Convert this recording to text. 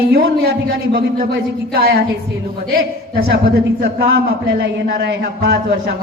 येऊन या ठिकाणी बघितलं पाहिजे की काय आहे सेलूमध्ये. तशा पद्धतीचं काम आपल्याला येणार आहे ह्या 5 वर्षामध्ये.